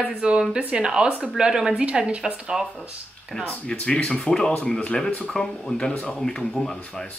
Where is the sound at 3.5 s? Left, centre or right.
Left.